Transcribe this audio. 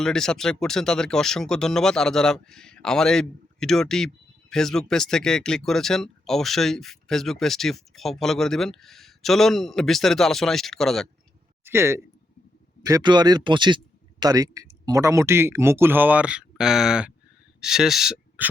Already subscribe করছেন তাদেরকে অসংখ্য ধন্যবাদ। আর যারা আমার এই ভিডিওটি ফেসবুক পেজ থেকে ক্লিক করেছেন, অবশ্যই ফেসবুক পেজটি ফলো করে দিবেন। চলুন বিস্তারিত আলোচনা স্টার্ট করা যাক। আজকে ফেব্রুয়ারির 25 তারিখ, মোটামুটি মুকুল হওয়ার শেষ।